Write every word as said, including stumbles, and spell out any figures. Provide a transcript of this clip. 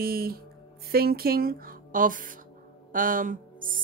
Thinking of um,